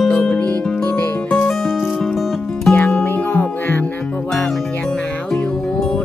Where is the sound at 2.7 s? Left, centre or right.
Left.